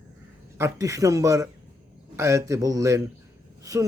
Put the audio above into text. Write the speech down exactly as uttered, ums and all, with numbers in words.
আটত্রিশ নম্বর আয়াতে বললেন।